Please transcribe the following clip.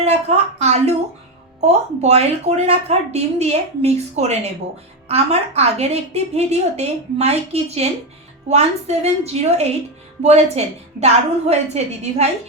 রাখা আলু ও বয়েল করে রাখা ডিম দিয়ে মিক্স করে নেব। আমার আগের একটি ভিডিওতে my kitchen 1708 বলেছেন দারুণ হয়েছে দিদিভাই।